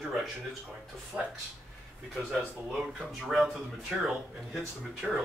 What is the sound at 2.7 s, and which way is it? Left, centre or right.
Speech, centre.